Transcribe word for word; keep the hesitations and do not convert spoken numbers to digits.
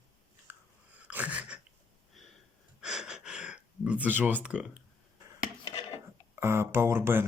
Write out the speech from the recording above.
Ну це жорстко. А, Powerbank.